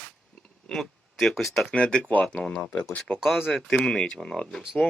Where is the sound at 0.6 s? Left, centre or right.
Centre.